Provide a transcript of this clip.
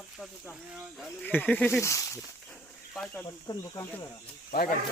पटकन बुकान.